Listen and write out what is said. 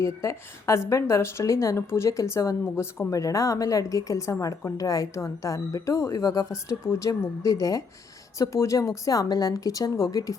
Husband ಬರೋಷ್ಟರಲ್ಲಿ ನಾನು ಪೂಜೆ ಕೆಲಸವನ್ನು ಮುಗಿಸ್ಕೊಂಬಿಡೋಣ, ಆಮೇಲೆ ಅಡುಗೆ ಕೆಲಸ ಮಾಡಿಕೊಂಡ್ರೆ ಆಯಿತು ಅಂತ ಅಂದ್ಬಿಟ್ಟು ಇವಾಗ ಫಸ್ಟು ಪೂಜೆ ಮುಗ್ದಿದೆ. ಸೊ ಪೂಜೆ ಮುಗಿಸಿ ಆಮೇಲೆ ನಾನು ಕಿಚನ್ಗೆ ಹೋಗಿ.